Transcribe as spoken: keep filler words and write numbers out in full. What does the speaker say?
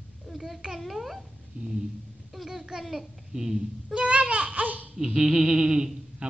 இங்க ஒரு கண்ணு. ம். இங்க ஒரு கண்ணு. ம். இங்க வேற.